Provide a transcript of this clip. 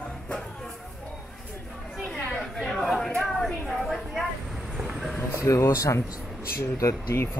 这是我想去的地方。